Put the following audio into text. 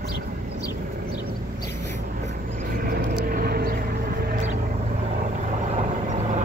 (no speech)